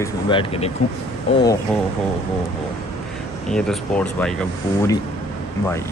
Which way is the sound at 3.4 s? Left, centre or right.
Centre.